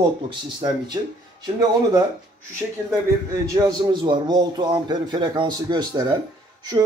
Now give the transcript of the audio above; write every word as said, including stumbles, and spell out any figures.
Voltluk sistem için. Şimdi onu da şu şekilde bir cihazımız var. Voltu, amperi, frekansı gösteren. Şu